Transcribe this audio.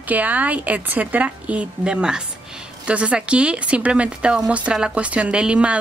Que hay, etcétera y demás. Entonces aquí simplemente te voy a mostrar la cuestión del limado.